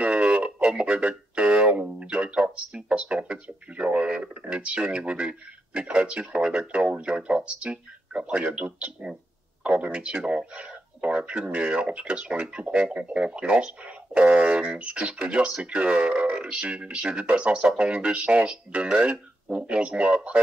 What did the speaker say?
Homme rédacteur ou directeur artistique, parce qu'en fait, il y a plusieurs métiers au niveau des créatifs, le rédacteur ou le directeur artistique. Puis après, il y a d'autres corps de métier dans la pub, mais en tout cas, ce sont les plus courants qu'on prend en freelance. Ce que je peux dire, c'est que j'ai vu passer un certain nombre d'échanges de mails où 11 mois après,